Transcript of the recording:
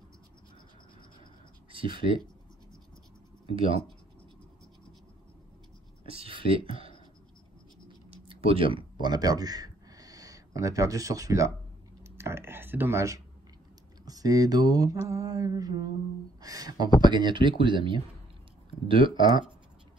Sifflet. Gant. Sifflet. Podium. Bon, on a perdu. On a perdu sur celui-là. Ouais, c'est dommage. C'est dommage. On peut pas gagner à tous les coups, les amis. 2 à.